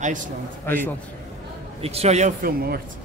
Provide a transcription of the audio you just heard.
IJsland. IJsland. Hey, ik zou jou filmen, wacht.